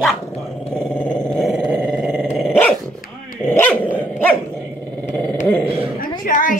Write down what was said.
I'm trying.